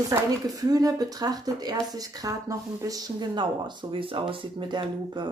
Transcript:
Seine Gefühle betrachtet er sich gerade noch ein bisschen genauer, so wie es aussieht mit der Lupe.